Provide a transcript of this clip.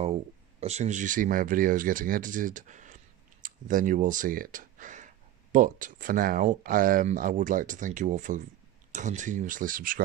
As soon as you see my videos getting edited, then you will see it. But for now, I would like to thank you all for continuously subscribing.